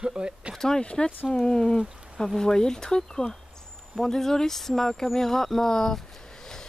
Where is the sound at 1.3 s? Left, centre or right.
Left.